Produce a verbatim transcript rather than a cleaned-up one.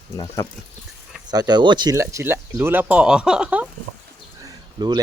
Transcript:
นะครับ สาวจอยโอ้ชินละชินละรู้แล้วพ่อ รู้แล้ว